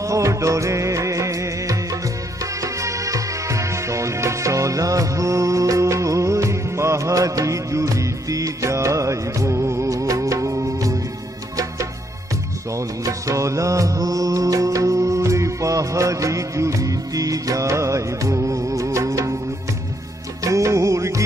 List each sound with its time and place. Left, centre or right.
0.0 s music: right
12.7 s music: right
20.4 s music of bollywood: right